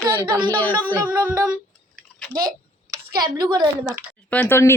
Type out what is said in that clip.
डम डम डम डम डम डम दे स्काय ब्लू कलर बघ. पण तो.